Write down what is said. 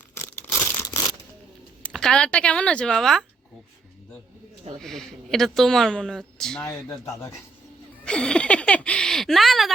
কালারটা কেমন হয়েছে বাবা? খুব সুন্দর। এটা তোমার মনে হচ্ছে। না, এটা দাদাকে। না না।